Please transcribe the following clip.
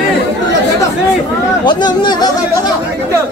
ഒന്ന്.